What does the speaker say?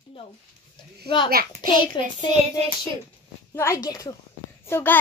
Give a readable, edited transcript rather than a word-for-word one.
No. Rock, paper, scissors, shoot. No, I get to. So guys.